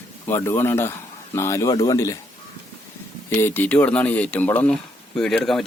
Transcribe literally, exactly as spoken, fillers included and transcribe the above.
വടുവാണടാ, നാല് വടു കണ്ടില്ലേ? ഏറ്റിട്ട് കൊടുന്നാണ്. ഏറ്റുമ്പോഴൊന്നും വീഡിയോ എടുക്കാൻ പറ്റില്ല.